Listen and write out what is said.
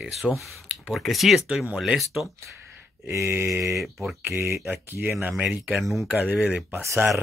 Eso, porque sí estoy molesto, porque aquí en América nunca debe de pasar.